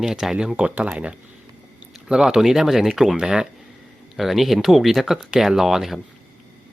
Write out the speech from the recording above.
แน่ใจเรื่องกฎเท่าไหร่นะ แล้วก็ตัวนี้ได้มาจากในกลุ่มนะฮะ เอออันนี้เห็นถูกดีนะก็แกนล้อนะครับ